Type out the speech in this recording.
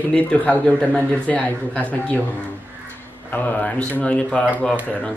नै त्यो खालको एउटा म्यान्डेट चाहिँ आएको खासमा के हो? अब हामीसँग अहिले पावरको अवस्था हेर्नु।